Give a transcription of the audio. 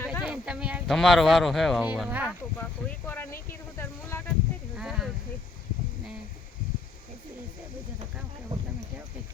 જઈને તમે આવી. તમારો વારો હે વાવવાનો. હા. પાકું પાકું, એક વાર નીકળી હું તાર મુલાકાત કરી જરૂરથી. ને પછી છે બીજું તો કામ કેવું, તમે કહો કે.